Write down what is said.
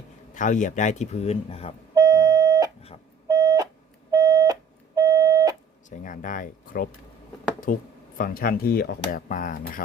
เท้าเหยียบได้ที่พื้นนะครับ นะครับ ใช้งานได้ครบ ทุกฟังก์ชันที่ออกแบบมานะครับ